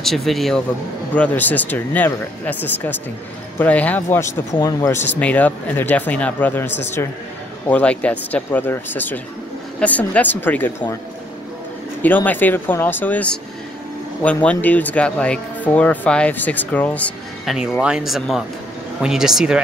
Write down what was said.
A video of a brother sister. Never. That's disgusting. But I have watched the porn where it's just made up and they're definitely not brother and sister, or like that stepbrother sister. That's some pretty good porn. You know what my favorite porn also is? When one dude's got like 4, 5, 6 girls and he lines them up. When you just see their